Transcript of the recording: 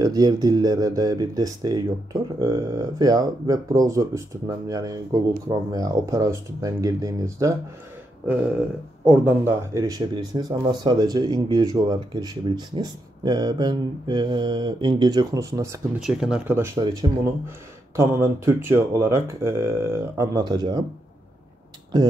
Diğer dillere de bir desteği yoktur. Veya web browser üstünden, yani Google Chrome veya Opera üstünden girdiğinizde oradan da erişebilirsiniz. Ama sadece İngilizce olarak erişebilirsiniz. Ben İngilizce konusunda sıkıntı çeken arkadaşlar için bunu tamamen Türkçe olarak anlatacağım.